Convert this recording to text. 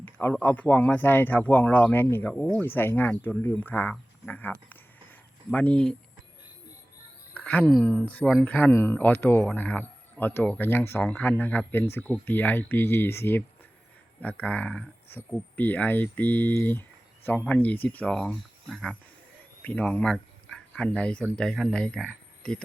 เอาพ่วงมาใส่ถ้าพ่วงล้อแม็กนี่ก็โอ้ยใส่งานจนลืมข่าวนะครับ บัดนี้ ขั้นส่วนขั้นออโต้นะครับออโต้ก็ยังสองคันนะครับ เป็นสกูปปี้ไอปี20แล้วก็สกูปปี้ไอปี2022นะครับ พี่น้องมักคันใดสนใจคันใดก็ติด